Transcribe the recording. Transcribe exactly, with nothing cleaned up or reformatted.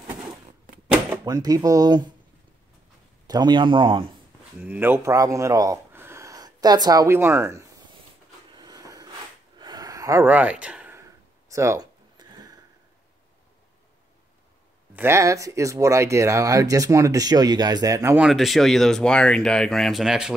when people tell me I'm wrong. No problem at all. That's how we learn. All right. So that is what I did. I, I just wanted to show you guys that, and I wanted to show you those wiring diagrams and actually